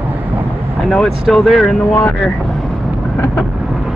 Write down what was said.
I know it's still there in the water.